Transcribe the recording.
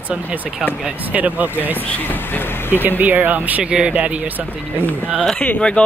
It's on his account, guys. Hit him up, guys. He can be your sugar daddy or something. We're going.